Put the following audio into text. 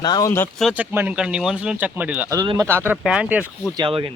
ನಾ ಒಂದು 10 ಸಲ ಚೆಕ್ ಮಾಡಿ ಕಣ, ನೀವು ಒಂದ್ಸಲ ಚೆಕ್ ಮಾಡಿಲ್ಲ. ಅದು ಮತ್ತೆ ಆ ಥರ ಪ್ಯಾಂಟ್ ಎರ್ಸ್ಕೊ ಕೂತ್ ಯಾವಾಗಿಂದ.